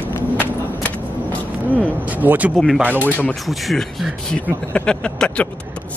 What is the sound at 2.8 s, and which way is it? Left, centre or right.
Speech, right.